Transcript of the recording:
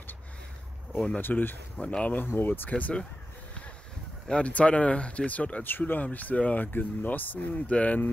Und natürlich mein Name, Moritz Kessel. Ja, die Zeit an der DSJ als Schüler habe ich sehr genossen, denn